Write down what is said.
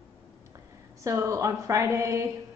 So on Friday,